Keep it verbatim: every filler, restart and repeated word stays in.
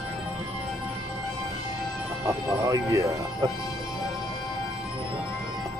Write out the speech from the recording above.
Oh, yeah.